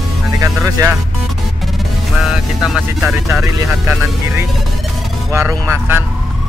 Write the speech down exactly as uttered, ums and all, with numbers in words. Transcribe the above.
Nantikan terus ya. Kita masih cari-cari, lihat kanan kiri warung makan.